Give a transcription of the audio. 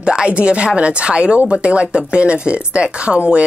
the idea of having a title, but they like the benefits that come with.